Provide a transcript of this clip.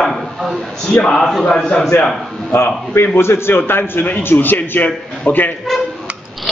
的，直接把它做出来是像这样啊，并不是只有单纯的一组线圈，OK。